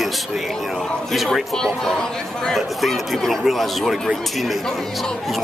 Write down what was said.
Is, you know, he's a great football player, but the thing that people don't realize is what a great teammate he is. He's